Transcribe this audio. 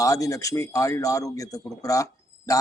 ஆதிலக்ஷ்மி ஆயுள் ஆரோக்கியத்தை கொடுக்குறா.